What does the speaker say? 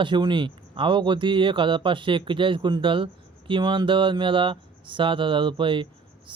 शिवणी, आवक होती 1541 क्विंटल, किमान दर मिळाला 7000 रुपये.